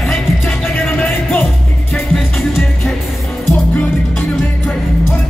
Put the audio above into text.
Hate the cake like anime. Whoa, eat the cake, bitch, eat the damn cake. Fuck good, nigga, be the man crazy.